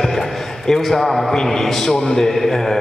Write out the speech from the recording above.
E usavamo quindi sonde.